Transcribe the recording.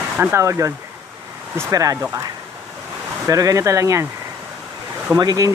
Ang tawag doon, desperado ka. Pero ganito lang yan. Kung magiging